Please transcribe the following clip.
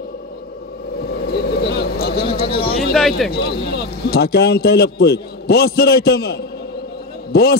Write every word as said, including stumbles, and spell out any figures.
Endi ayting. Takani taylab qo'y. Bostir aytaman. Bos.